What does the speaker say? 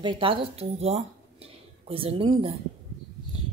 Aproveitado tudo, ó. Coisa linda.